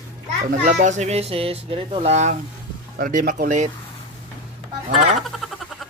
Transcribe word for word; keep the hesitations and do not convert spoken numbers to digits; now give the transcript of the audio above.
Pag naglaba si Missus, ganito lang. Para di makulit. Papa. Ha?